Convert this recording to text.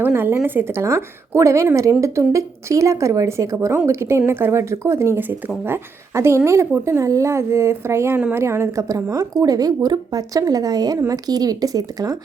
நல்லெண்ணெய் சேர்த்துக்கலாம். கூடவே நம்ம 2 துண்டு சீலா கருவாடு சேர்க்க போகிறோம். உங்கள்கிட்ட என்ன கருவாடு இருக்கோ அதை நீங்கள் சேர்த்துக்கோங்க. அதை எண்ணெயில் போட்டு நல்லா அது ஃப்ரை ஆன மாதிரி ஆனதுக்கப்புறமா கூடவே ஒரு பச்சை மிளகாயை நம்ம கீறி விட்டு சேர்த்துக்கலாம்.